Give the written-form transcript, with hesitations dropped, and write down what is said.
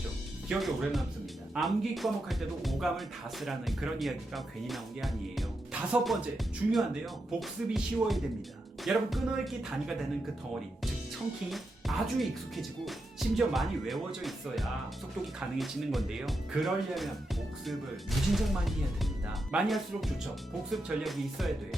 기억에 오래 남습니다. 암기 과목 할 때도 오감을 다 쓰라는 그런 이야기가 괜히 나온 게 아니에요. 다섯 번째, 중요한데요. 복습이 쉬워야 됩니다. 여러분, 끊어읽기 단위가 되는 그 덩어리, 즉 chunking이 아주 익숙해지고 심지어 많이 외워져 있어야 속독이 가능해지는 건데요. 그러려면 복습을 무진장 많이 해야 됩니다. 많이 할수록 좋죠. 복습 전략이 있어야 돼요.